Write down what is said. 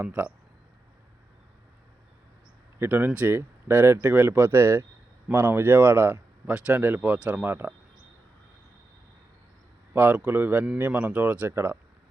అంతా. ఇటు నుంచి డైరెక్ట్గా వెళ్ళిపోతే మనం విజయవాడ బస్ స్టాండ్ వెళ్ళిపోవచ్చు అన్నమాట. పార్కులు ఇవన్నీ మనం చూడవచ్చు ఇక్కడ.